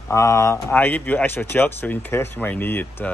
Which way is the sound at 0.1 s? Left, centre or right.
Centre.